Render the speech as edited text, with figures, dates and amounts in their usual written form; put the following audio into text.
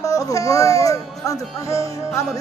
Overworked, underpaid. I'm a